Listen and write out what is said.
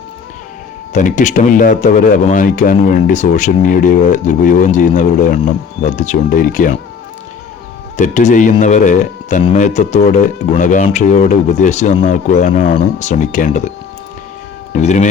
തനിക്കിഷ്ടമില്ലാത്തവരെ അപമാനിക്കാൻ വേണ്ടി സോഷ്യൽ മീഡിയകളെ ദുരുപയോഗം ചെയ്യുന്നവരുടെ എണ്ണം വർദ്ധിച്ചുകൊണ്ടേയിരിക്കുകയാണ്. തെറ്റ് ചെയ്യുന്നവരെ തന്മയത്വത്തോടെ ഗുണകാംക്ഷയോടെ ഉപദേശിച്ച് നന്നാക്കുവാനാണ് ശ്രമിക്കേണ്ടത്. നബി.